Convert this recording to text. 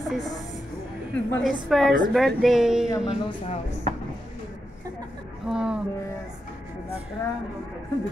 His first birthday. Yeah, Malo's house. Oh. Yes. Sinatra.